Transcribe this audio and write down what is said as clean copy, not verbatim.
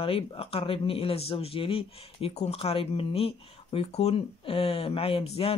قربني إلى الزوج ديالي، يكون قريب مني ويكون معايا مزيان.